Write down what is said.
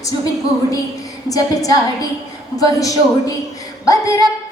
ചുവിൻ കൂടി ജപിച്ചാടി വഹിഷോടി ബദര.